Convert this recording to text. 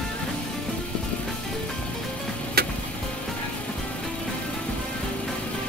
(no speech)